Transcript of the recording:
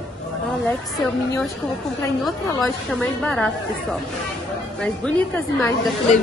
Alex Selminha, eu acho que eu vou comprar em outra loja que tá mais barato, pessoal. Mas bonitas as imagens da televisão.